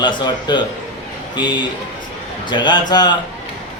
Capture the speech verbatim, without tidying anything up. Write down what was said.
मला असं वाटतं की जगाचा.